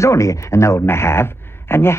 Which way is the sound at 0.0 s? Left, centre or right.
Left.